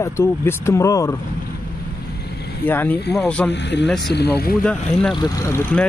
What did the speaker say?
يأتوا باستمرار. يعني معظم الناس اللي موجودة هنا بتمارس.